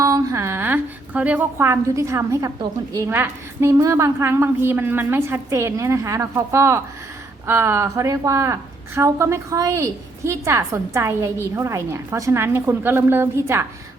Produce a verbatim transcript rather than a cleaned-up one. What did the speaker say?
องหาเขาเรียกว่าความยุติธรรมให้กับตัวคุณเองละในเมื่อบางครั้งบางทีมันมันไม่ชัดเจนเนี่ยนะคะแล้วเขาก็ เอ่อเขาเรียกว่าเขาก็ไม่ค่อยที่จะสนใจใยดีเท่าไหร่เนี่ย เพราะฉะนั้นเนี่ยคุณก็เริ่มเริ่มที่จะ